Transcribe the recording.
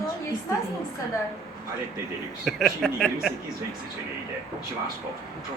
Yetmez mi bu kadar? Palette Deluxe. Şimdi 28 renk seçeneğiyle. Schwarzkopf.